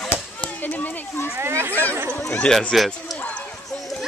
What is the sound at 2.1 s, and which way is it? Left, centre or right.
Chatter, left.